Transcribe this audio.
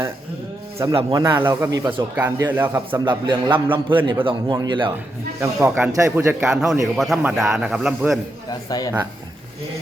สำหรับหัวหน้าเราก็มีประสบการณ์เยอะแล้วครับสำหรับเรื่องล่ำลำเพิ่นนี่บ่ต้องห่วงอยู่แล้วอย่างพอการใช้ผู้จัดการเฮานี่ก็บ่ธรรมดานะครับลำเพิ่น การใส่อัน ฮะ